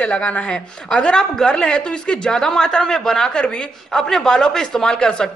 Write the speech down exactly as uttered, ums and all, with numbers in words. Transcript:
लगाना है। अगर आप गर्ल है तो इसकी ज्यादा मात्रा में बनाकर भी अपने बालों पे इस्तेमाल कर सकते।